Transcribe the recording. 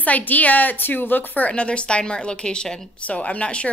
Idea to look for another Stein Mart location. So I'm not sure.